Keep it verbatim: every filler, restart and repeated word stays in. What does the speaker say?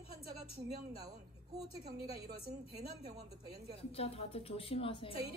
환자가 두 명 나온 코호트 격리가 이뤄진 대남병원부터 연결합니다. 진짜 다들 조심하세요. 자,